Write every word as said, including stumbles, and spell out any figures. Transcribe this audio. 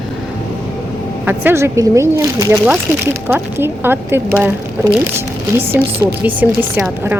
А це вже пельмені для власників картки А Т Б. Русь вісімсот вісімдесят грамів.